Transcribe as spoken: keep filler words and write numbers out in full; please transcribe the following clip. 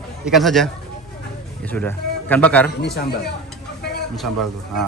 Ikan saja. Ya sudah. Ikan bakar. Ini sambal. Ini sambal tuh. Nah.